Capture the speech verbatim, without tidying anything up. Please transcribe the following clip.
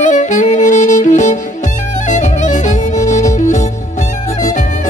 (no speech)